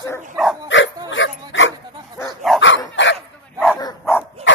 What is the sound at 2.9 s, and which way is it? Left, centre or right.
Dog, left.